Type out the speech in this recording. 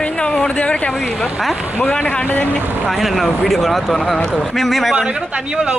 ඉන්නවා ඕන දෙයකට කැමතියි බං. ඈ? උඹ ගන්න කන්න දෙන්නේ. ආ එහෙනම් නෑ වීඩියෝ නවත්තව නවත්තව. මේ මයික් අරගෙන තනියම ලව්.